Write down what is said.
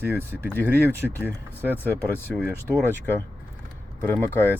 Всі ці підігрівчики, все це працює, шторочка перемикається.